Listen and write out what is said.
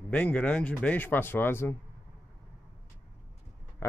Bem grande, bem espaçosa.